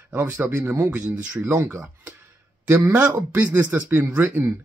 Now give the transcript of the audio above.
And obviously I've been in the mortgage industry longer. The amount of business that's been written